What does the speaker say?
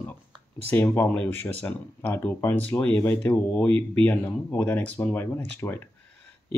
Same formula use చేశాను. ఆ two పాయింట్స్లో ఏవైతే ఓ బి అన్నామో ఒకదాని x1 y1, x2 y2.